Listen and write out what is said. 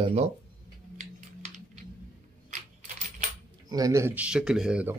على هاد الشكل هذا.